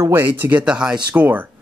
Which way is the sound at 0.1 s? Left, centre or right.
Right.